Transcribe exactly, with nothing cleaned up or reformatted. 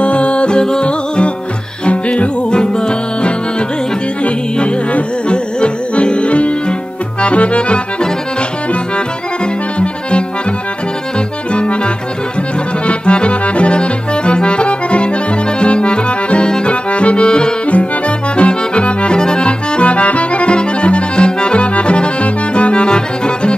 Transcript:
Ljubav ne krije.